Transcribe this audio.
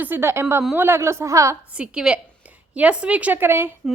ಎಂಬ ಮೂಲಗಳು ಸಹ ಸಿಕ್ಕಿವೆ. ಎಸ್ ವೀಕ್ಷಕರೇ.